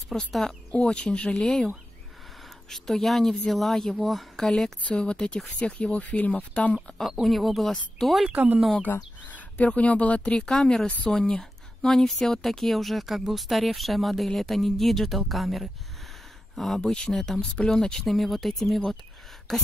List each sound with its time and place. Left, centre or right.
0.3 s speech: centre
0.7 s a woman's voice: centre
2.7 s a woman's voice: centre
4.8 s speech: centre
7.0 s a woman's voice: centre
8.9 s speech: left
9.7 s speech: left
10.4 s a woman's voice: centre